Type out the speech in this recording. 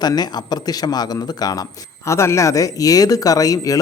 തന്നെ അപ്രത്യക്ഷമാകുന്നത് കാണാം. അതല്ലാതെ ഏത് കറയും.